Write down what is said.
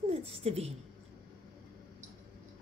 تستبيني.